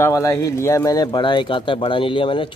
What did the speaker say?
वाला ही लिया मैंने, बड़ा एक आता है, बड़ा नहीं लिया मैंने।